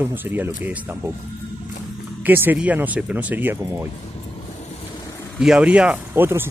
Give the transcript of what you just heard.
No sería lo que es tampoco. ¿Qué sería? No sé, pero no sería como hoy. Y habría otro